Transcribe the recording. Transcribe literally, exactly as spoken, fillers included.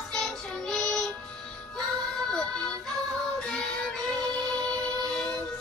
Century, golden.